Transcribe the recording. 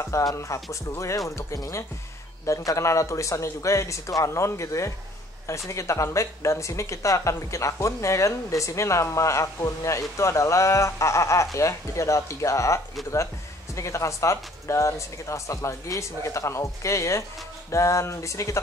Akan hapus dulu ya untuk ininya. Dan karena ada tulisannya juga ya di situ anon gitu ya. Dan di sini kita akan back, dan di sini kita akan bikin akun ya kan. Di sini nama akunnya itu adalah AAA ya. Jadi ada 3 AA gitu kan. Di sini kita akan start, dan di sini kita akan start lagi, sini kita akan oke ya. Dan di sini kita